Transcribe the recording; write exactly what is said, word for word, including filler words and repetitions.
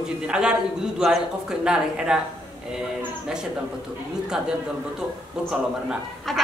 Ujeedin cagaar iyo guduud waaye. Qofka indhaha laga xiraa, meesha dalbato guduudka, haddee dalbato burka loo marinaa.